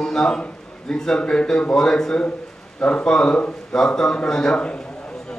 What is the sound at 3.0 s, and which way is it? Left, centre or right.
A man's voice, centre.